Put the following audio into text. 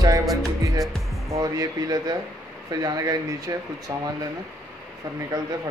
चाय बन चुकी है और ये पी लेते हैं, फिर जाने का नीचे कुछ सामान लेना, फिर निकलते हैं।